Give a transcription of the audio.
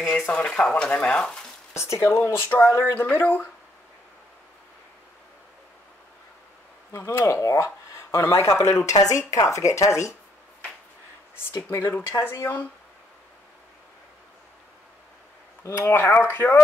Here, so I'm going to cut one of them out. Stick a little Australia in the middle. Oh, I'm going to make up a little Tassie. Can't forget Tassie. Stick me little Tassie on. Oh, how cute!